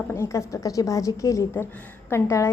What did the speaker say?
आपण एकाच प्रकारची भाजी केली तर कंटाळा.